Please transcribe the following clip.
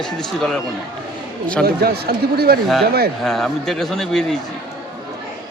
সিদ্ধি দলের ওখানে। শান্তিপুরি বাড়ি জামাইয়ের? হ্যাঁ, আমি দেখে শুনে বিয়ে দিয়েছি।